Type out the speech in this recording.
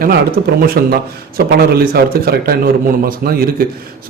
ஏன்னா அடுத்து ப்ரொமோஷன் தான். ஸோ படம் ரிலீஸ் ஆகிறதுக்கு கரெக்டாக இன்னும் ஒரு 3 மாதம் தான் இருக்குது. ஸோ.